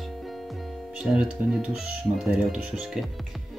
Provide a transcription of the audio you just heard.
Myślałem, że to będzie dłuższy materiał troszeczkę.